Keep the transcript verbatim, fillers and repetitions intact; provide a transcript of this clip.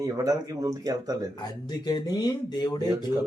ఇవ్వడానికి ముందుకు వెళ్తలేదు. అందుకని దేవుడే.